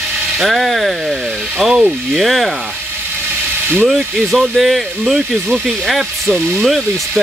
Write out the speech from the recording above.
And, oh yeah. Luke is on there. Luke is looking absolutely